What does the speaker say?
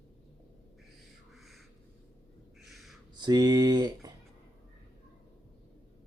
สี่